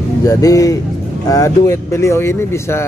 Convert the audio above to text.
Jadi duet beliau ini bisa